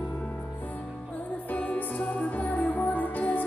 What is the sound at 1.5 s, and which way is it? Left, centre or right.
Music, left.